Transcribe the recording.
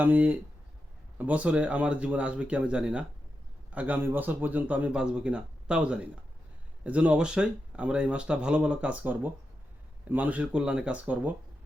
আগামী বছরে আমার জীবন আসবে কি আমি জানি না, আগামী বছর পর্যন্ত আমি বাঁচবো কিনা তাও জানি না। এজন্য অবশ্যই আমরা এই মাসটা ভালো ভালো কাজ করব, মানুষের কল্যাণে কাজ করব।